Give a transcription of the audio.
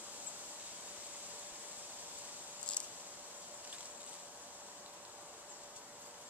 (no speech)